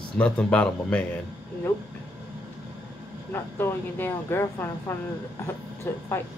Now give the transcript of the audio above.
Nothing about him a man. Nope. Not throwing your damn girlfriend in front of to fight.